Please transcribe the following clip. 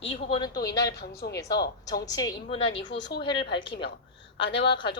이 후보는 또 이날 방송에서 정치에 입문한 이후 소회를 밝히며 아내와 가족.